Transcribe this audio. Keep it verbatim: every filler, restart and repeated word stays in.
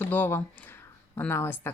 Чудова. Вона ось.